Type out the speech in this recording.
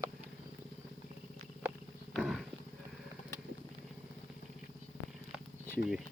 Çivi.